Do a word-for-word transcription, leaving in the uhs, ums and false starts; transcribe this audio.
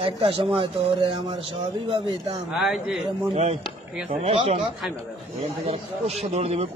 একটা সময় তোরে আমার সবই ভাবিতাম, তোরে মন। দৌড় দেবে।